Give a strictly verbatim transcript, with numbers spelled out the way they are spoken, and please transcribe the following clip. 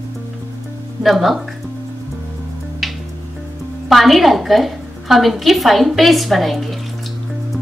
नमक, पानी डालकर हम इनकी फाइन पेस्ट बनाएंगे।